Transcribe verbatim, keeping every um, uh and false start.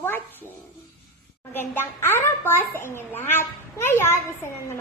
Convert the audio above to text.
Watching. Magandang araw po sa inyong lahat. Ngayon, isa na naman.